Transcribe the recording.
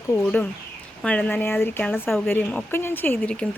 കൂടും മഴ നനയാതിരിക്കാനുള്ള സൗകര്യം ഒക്കെ ഞാൻ ചെയ്തിരിക്കും.